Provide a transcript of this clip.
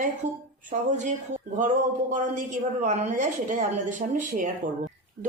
খুব সহজে খুব ঘরোয়া উপকরণ দিয়ে কীভাবে বানানো যায় সেটাই আপনাদের সামনে শেয়ার করব।